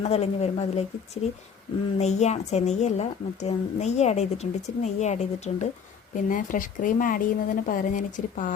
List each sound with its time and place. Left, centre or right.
0.0 s a woman's voice: left